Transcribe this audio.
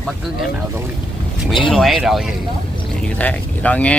Bất cứ cái nào tôi miễn tôi ấy rồi thì như thế rồi nghe.